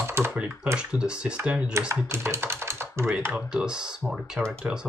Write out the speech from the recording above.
Properly pushed to the system. You just need to get rid of those smaller characters.